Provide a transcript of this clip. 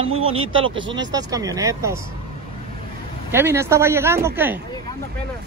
Muy bonita lo que son estas camionetas. Kevin, ¿esta va llegando o qué? Va llegando apenas.